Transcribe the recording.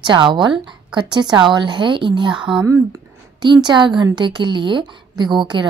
चावल, कच्चे चावल है, इन्हें हम 3-4 घंटे के लिए भिगो के।